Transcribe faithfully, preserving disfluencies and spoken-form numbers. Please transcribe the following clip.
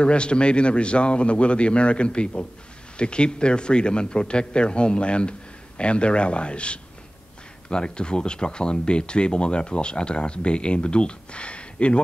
Underestimating the resolve and the will of the American people to keep their freedom and protect their homeland and their allies. Waar ik tevoren sprak van een B twee-bommenwerper was uiteraard B één bedoeld. In